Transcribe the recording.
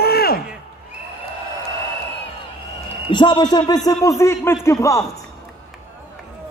Ich habe euch ein bisschen Musik mitgebracht.